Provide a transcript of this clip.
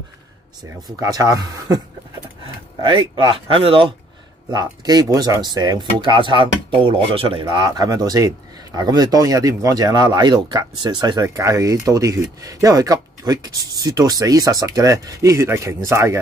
成副架撐，嗱，睇唔睇到？嗱，基本上成副架撐都攞咗出嚟啦，睇唔睇到先？嗱，咁你當然有啲唔乾淨啦。嗱，呢度隔細細細界佢啲刀啲血，因為佢急，佢雪到死實實嘅咧，啲血係凝晒嘅。